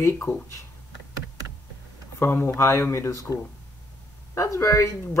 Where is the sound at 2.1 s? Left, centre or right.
Left.